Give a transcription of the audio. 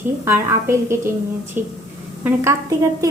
আর apple কেটে নিয়েছি। মানে কাটতে কাটতে।